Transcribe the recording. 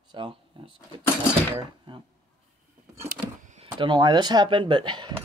So, let's get this out here. Yeah. Don't know why this happened, but